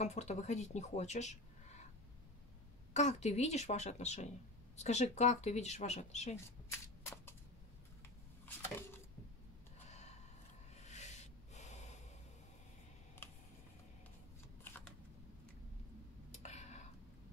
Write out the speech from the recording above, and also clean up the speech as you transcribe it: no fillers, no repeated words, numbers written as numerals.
Комфорта выходить не хочешь. Как ты видишь ваши отношения? Скажи, как ты видишь ваши отношения?